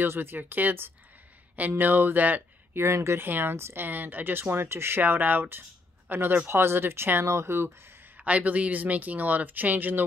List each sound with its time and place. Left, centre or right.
0.0 s speech: right
2.8 s speech: right
3.2 s speech: right
3.5 s speech: right
3.8 s speech: right
8.2 s speech: right